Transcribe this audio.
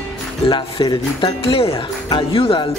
La cerdita Clea ayuda al